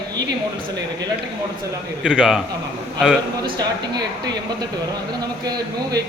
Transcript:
இவி models எல்லாம் இருக்கு, electric models எல்லாமே இருக்கு. இருக்கா? ஆமாம். அது வரும்போது ஸ்டார்டிங் 8.88 வரும். அதில் நமக்கு நியூ.